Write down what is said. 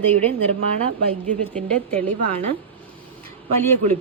നിർമ്മാണ വൈദഗ്ധ്യത്തിന്റെ തെളിവാണ് വലിയ.